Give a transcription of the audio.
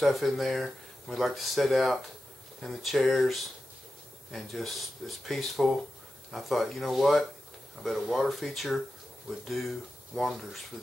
Stuff in there. We like to sit out in the chairs and just, it's peaceful. I thought, you know what? I bet a water feature would do wonders for